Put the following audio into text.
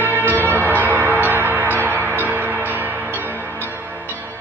(no speech)